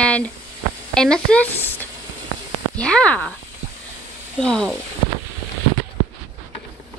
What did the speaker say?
And amethyst? Yeah. Whoa.